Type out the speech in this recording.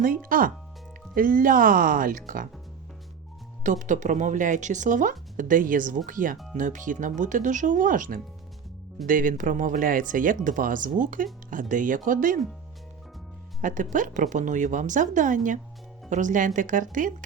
А. Лялька. Тобто, промовляючи слова, де є звук Я, необхідно бути дуже уважним. Де він промовляється як два звуки, а де як один. А тепер пропоную вам завдання. Розгляньте картинки.